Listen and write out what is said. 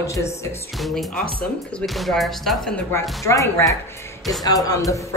Which is extremely awesome because we can dry our stuff, and the drying rack is out on the front.